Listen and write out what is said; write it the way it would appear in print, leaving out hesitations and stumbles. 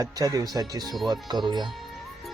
आजच्या दिवसाची सुरुवात करूया.